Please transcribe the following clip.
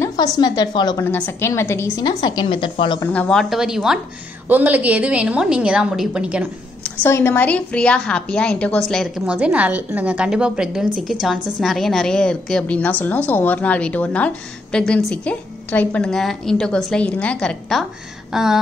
First method follow பண்ணுங்கள். Second method ஈஸினா second method follow பண்ணுங்கள். What ever you want, உங்களுக்கு எது வேணுமோ நீங்கள் தான் முடிவு பண்ணிக்கணும். ஸோ இந்த மாதிரி ஃப்ரீயாக ஹாப்பியாக இன்டர்கோர்ஸில் இருக்கும்போது நாங்கள் கண்டிப்பாக ப்ரெக்னென்சிக்கு சான்சஸ் நிறைய நிறைய இருக்குது அப்படின்னு தான் சொல்லணும். ஸோ ஒரு நாள் விட்டு ஒரு நாள் ப்ரெக்னென்சிக்கு ட்ரை பண்ணுங்கள். இன்டர்கோர்ஸில் இருங்க கரெக்டாக.